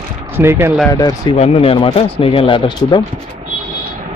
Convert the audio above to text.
Snake and ladders ఇవన్నీ ఉన్నాయి అనమాట. Snake and ladders చూద్దాం.